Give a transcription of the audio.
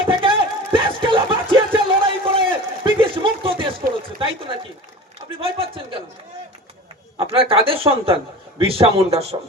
থেকে দেশকে বাঁচিয়েছে, লড়াই করে ব্রিটিশ মুক্ত দেশ করেছে, তাই তো নাকি? আপনি ভয় পাচ্ছেন কেন? আপনারা কাদের সন্তান? বিরসা মুন্ডার সন্তান।